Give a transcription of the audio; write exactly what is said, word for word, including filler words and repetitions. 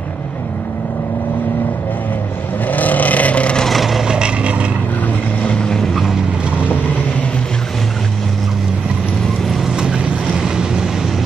(no speech)